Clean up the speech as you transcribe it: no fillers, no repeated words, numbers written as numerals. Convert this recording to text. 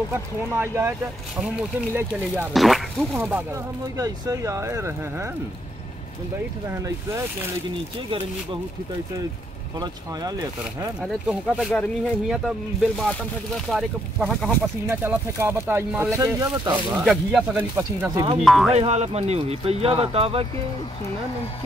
ओकर फोन आ गया है तो अब हम उसे मिले चले जा रहे हैं। तू कहाँ भागल? हम ऐसे ही आए रहे हैं, बैठ रहे हैं ऐसे पेड़ के नीचे, गर्मी बहुत थी तो ऐसे थोड़ा छाया लेत रहे। अरे तोहका तो गर्मी है, हियाँ तो बेल बाटम से सारे कहाँ कहाँ पसीना चलत है, का बताई, मान ले अच्छा, ये बतावा। जगिया सगली पसीना से भीग। वही हालत मनी हुई। भैया बतावा कि सुना।